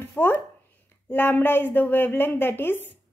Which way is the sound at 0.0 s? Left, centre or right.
Left.